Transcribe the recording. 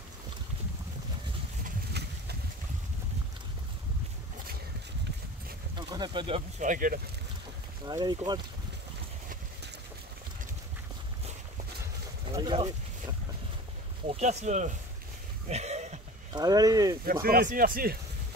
Tant qu'on n'a pas de habou sur la gueule. Allez, allez, courage. Allez, allez. On casse le. Allez, allez. Merci, merci, merci.